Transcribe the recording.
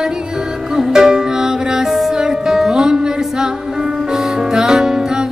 Con abrazarte, conversar, tanta.